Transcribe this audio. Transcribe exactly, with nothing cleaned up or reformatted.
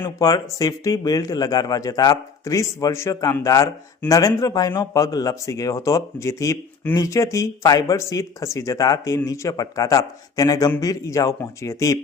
ઉપર safety belt લગાડવા જતા ત્રીસ વર્ષીય કામદાર નરેન્દ્રભાઈનો પગ લપસી ગયો હતો, જેથી નીચેથી ફાઇબર સીટ ખસી જતા તે નીચે પટકાતા તેને ગંભીર ઈજાઓ પહોંચી હતી.